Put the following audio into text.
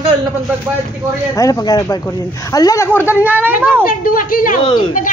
Uncle, napan nagbayad ti kuryente. Ay, napan nagbayad kuryente. Ala, nag-order ni nanay mo. Nag-order 2 kilo.